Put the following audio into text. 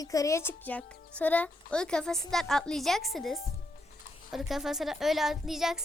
Yukarıya çıkacak. Sonra onun kafasından atlayacaksınız. Onun kafasına öyle atlayacaksınız.